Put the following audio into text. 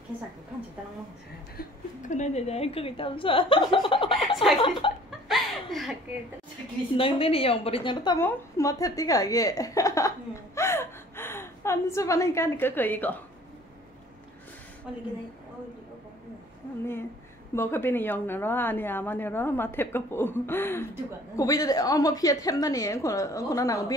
Khana de jai kwkhwi tamsa. Nang dini yong bwrwi nang tamo ma thep tika age. Ani chubanai kani kwkhwi iko. Ani bo khe bini yong noro, ani ama ni oro ma thep kapu. Kubui de omo phiya thepnani khona nang.